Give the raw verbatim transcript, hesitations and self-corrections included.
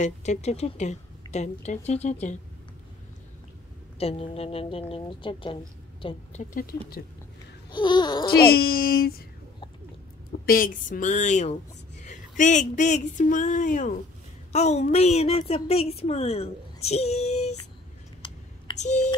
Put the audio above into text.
Dun, dun, dun, dun, dun, dun, dun, dun, dun. Dun, dun, dun, dun, dun, dun, dun, dun, dun, dun, dun, dun. Cheese. Big smiles. Big, big smile. Oh man, that's a big smile. Cheese. Cheese.